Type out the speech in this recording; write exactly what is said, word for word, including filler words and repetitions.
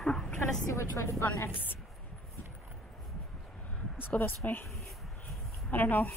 I'm trying to see which way to go next. Let's go this way. I don't know.